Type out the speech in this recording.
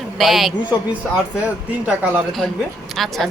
Bag. 200 piece আসছে, তিনটা কালারে থাকবে। আচ্ছা।